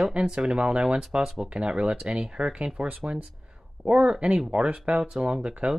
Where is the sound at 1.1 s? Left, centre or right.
Centre.